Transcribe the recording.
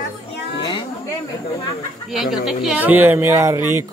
Bien. Bien, yo te quiero. Sí, mira, rico.